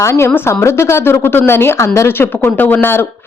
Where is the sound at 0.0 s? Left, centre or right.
Left.